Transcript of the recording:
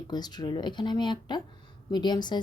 Request রইল। এখানে আমি একটা মিডিয়াম সাইজ।